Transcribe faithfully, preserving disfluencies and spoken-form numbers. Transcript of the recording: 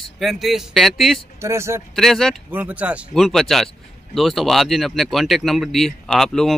पैंतीस पैंतीस तिरसठ तिरसठ गुण पचास। गुण पचास। दोस्तों बाप जी ने अपने कॉन्टेक्ट नंबर दिए आप लोगों।